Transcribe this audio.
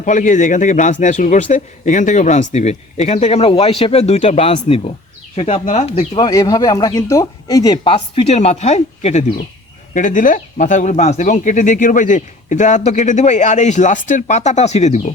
ফলে কি যে এখান থেকে ব্রাঞ্চ নেওয়া শুরু করছে, এখান থেকেও ব্রাঞ্চ নিবে। এখান থেকে আমরা ওয়াই শেপে দুইটা ব্রাঞ্চ নিব, সেটা আপনারা দেখতে পাবেন। এভাবে আমরা কিন্তু এই যে 5 ফিটের মাথায় কেটে দিব, কেটে দিলে মাথাগুলো ব্রাঞ্চ, এবং কেটে দিয়ে কী করবো, এই যে এটা তো কেটে দিব, আর এই লাস্টের পাতাটা ছিঁড়ে দিব।